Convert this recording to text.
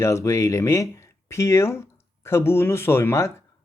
Bu eylemi. Peel, kabuğunu soymak.